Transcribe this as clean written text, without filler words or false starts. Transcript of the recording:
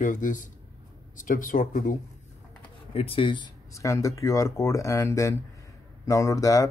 We have this steps what to do. It says scan the QR code and then download the app.